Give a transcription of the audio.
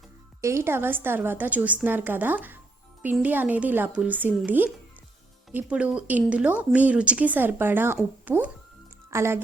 8 hours తర్వాత చూస్తున్నారు కదా, పిండి అనేది ఇలా పులిసింది. ఇప్పుడు ఇందులో మీ రుచికి సరిపడా ఉప్పు, అలాగే.